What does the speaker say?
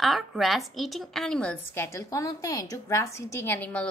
Are grass eating animals. Cattle कौन होते हैं? जो grass eating animal.